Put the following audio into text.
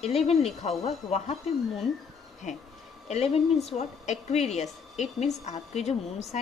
11 लिखा हुआ, वहाँ पे मून है। 11 means what? Aquarius. It means आपकी जो मून साइन।